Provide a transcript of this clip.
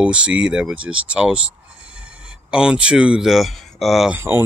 Seed that was just tossed onto the on.